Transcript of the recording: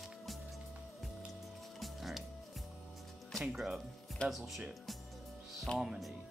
Alright. Tank Grub, Bezel Ship, Solomon.